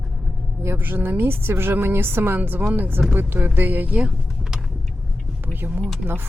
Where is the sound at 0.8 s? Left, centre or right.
Right.